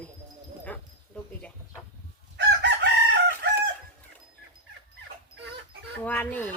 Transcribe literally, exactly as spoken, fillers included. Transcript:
อ่ะลุกอีกแล้ว เมื่อวานนี่